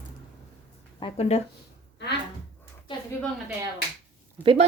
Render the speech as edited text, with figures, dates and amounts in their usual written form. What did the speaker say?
ไปก่อนเด้อ ฮะ เจ้าสิไปเบิ่งกระแตบ่ ไปเบิ่ง